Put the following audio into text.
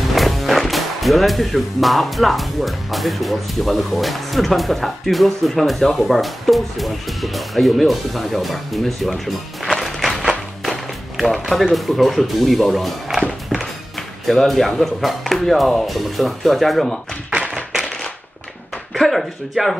原来这是麻辣味儿啊，这是我喜欢的口味，四川特产。据说四川的小伙伴都喜欢吃兔头，哎，有没有四川的小伙伴？你们喜欢吃吗？哇，它这个兔头是独立包装的，给了2个手套，这个要怎么吃呢？需要加热吗？开盖即食，加热。